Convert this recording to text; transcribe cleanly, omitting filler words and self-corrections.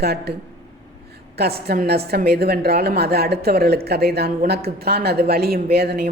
காட்டு. கஷ்டம் நஷ்டம் எதுவென்றாலும் அது அடுத்தவர்களுக்கு கதைதான். உனக்குத்தான் அது வலியும் வேதனையும்.